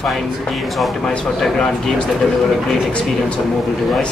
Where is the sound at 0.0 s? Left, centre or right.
Centre.